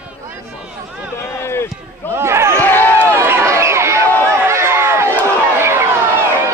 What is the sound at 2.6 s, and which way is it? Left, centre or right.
Run, left.